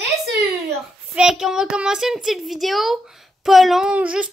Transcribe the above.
C'est sûr! Fait qu'on va commencer une petite vidéo, pas long, juste.